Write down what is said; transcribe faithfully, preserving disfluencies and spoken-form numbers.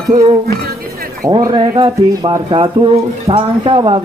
Horregatik barkatu, tanka bat.